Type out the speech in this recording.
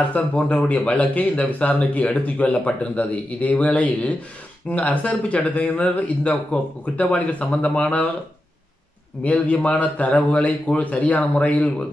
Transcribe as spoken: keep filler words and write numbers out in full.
ஹர்சன் போன்றவருடைய வழக்கை இந்த விசாரணைக்கு எடுத்துக் கொள்ளப்பட்டிருந்தது. இதே வேளையில் அரசரப்பு சட்டத்தினர் இந்த குற்றவாளிகள் சம்பந்தமான மேலதிகமான தரவுகளை சரியான முறையில்.